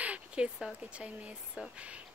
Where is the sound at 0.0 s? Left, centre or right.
Right.